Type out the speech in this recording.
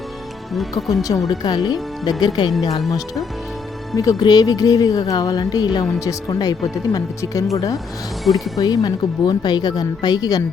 ఇంకా కొంచెం ఉడకాలి, దగ్గరికి అయింది ఆల్మోస్ట్. మీకు గ్రేవీగా కావాలంటే ఇలా ఉంచేసుకోండి, అయిపోతుంది. మనకు చికెన్ కూడా ఉడికిపోయి మనకు బోన్ పైకి.